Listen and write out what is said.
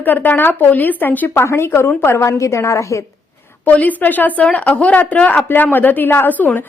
करताना पोलीस त्यांची पाहणी करून परवानगी देणार आहेत. पोलीस प्रशासन अहोरात्र आपल्या मदतीला असून.